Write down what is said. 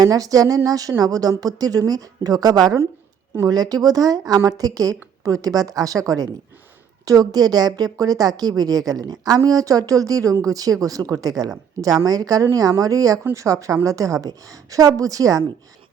Manners জানেন না নবদম্পতির রুমে ঢোকা বারণ। মহিলাটি বোধহয় আমার থেকে প্রতিবাদ আশা করেনি। চোখ দিয়ে ড্যাব ড্যাব করে তাকিয়ে বেরিয়ে গেলেন। আমিও চটজলদি রুম গুছিয়ে গোসল করতে গেলাম। জামাইয়ের কারণে আমারই এখন সব সামলাতে হবে, সব বুঝি আমি।